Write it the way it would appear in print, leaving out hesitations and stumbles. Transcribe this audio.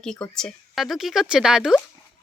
কি করছে? দাদু কি করছে? দাদু?